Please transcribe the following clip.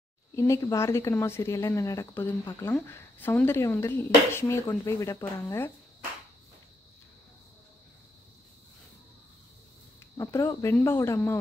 இன்றைக்கி பாரதி கண்ணம்மா சீரியலில் என்ன நடக்க போகுதுன்னு பார்க்கலாம். சௌந்தர்யா வந்து லக்ஷ்மியை கொண்டு போய் விட போகிறாங்க. அப்புறம் வெண்பாவோட அம்மா.